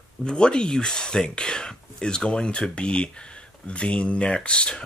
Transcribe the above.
What do you think is going to be the next